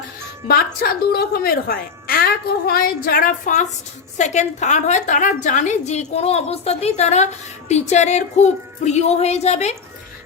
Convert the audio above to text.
বাচ্চা দু রকমের হয়। এক হয় যারা first, second, third হয়, তারা জানে যে কোনো অবস্থাতেই তারা টিচারের খুব প্রিয় হয়ে যাবে।